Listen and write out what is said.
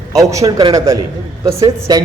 औक्षण करण्यात आले. तसेच.